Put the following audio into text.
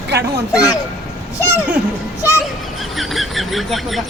काढ म्हणतोय. जा, जा.